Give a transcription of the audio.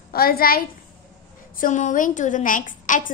Alright, so moving to the next exercise.